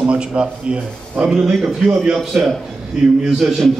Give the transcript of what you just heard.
Much about PA. I'm going to make a few of you upset, you musician.